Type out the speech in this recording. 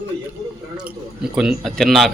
కొంచెం తిన్నాక.